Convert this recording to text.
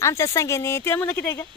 आमच्या संगीने ते मुलं किती आहे गं?